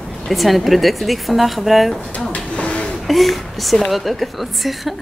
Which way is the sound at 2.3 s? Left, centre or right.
Left.